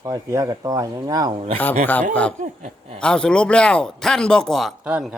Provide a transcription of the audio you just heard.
ค่อยเสียก็ต่อยยาวๆเลย ครับครับครับ เอาสรุปแล้วท่านบอกว่า ท่าน